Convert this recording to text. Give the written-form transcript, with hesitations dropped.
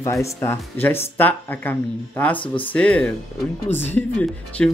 Já está a caminho, tá? Se você, eu inclusive tive